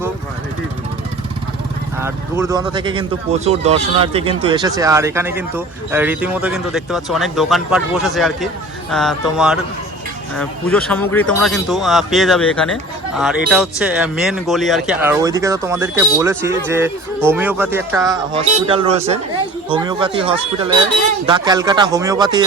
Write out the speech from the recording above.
আর দূর দূরান্ত থেকে কিন্তু প্রচুর দর্শনার্থী কিন্তু এসেছে। আর এখানে কিন্তু রীতিমতো কিন্তু দেখতে পাচ্ছ অনেক দোকানপাট বসেছে আর কি। তোমার পুজোর সামগ্রী তোমরা কিন্তু পেয়ে যাবে এখানে। আর এটা হচ্ছে মেন গলি আর কি। আর ওইদিকে তো তোমাদেরকে বলেছি যে হোমিওপ্যাথি একটা হসপিটাল রয়েছে, হোমিওপ্যাথি হসপিটালে the Calcutta homeopathy.